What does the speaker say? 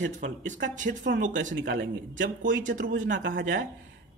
क्षेत्रफल, इसका क्षेत्रफल हम लोग कैसे निकालेंगे? जब कोई चतुर्भुज ना कहा जाए।